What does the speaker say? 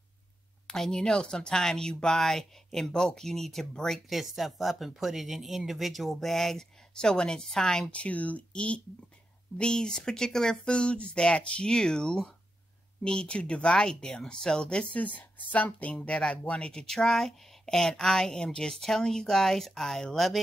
And you know, sometimes you buy in bulk, you need to break this stuff up and put it in individual bags. So when it's time to eat these particular foods, that you need to divide them. So this is something that I wanted to try, and I am just telling you guys, I love it.